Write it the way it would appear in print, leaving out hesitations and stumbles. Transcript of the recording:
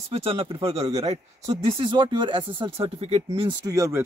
पे चलना prefer करोगे, right? So this is what your SSL certificate means to your website.